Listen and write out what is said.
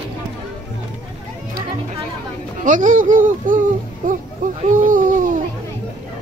Oh.